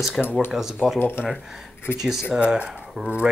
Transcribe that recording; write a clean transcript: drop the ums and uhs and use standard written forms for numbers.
This can work as a bottle opener, which is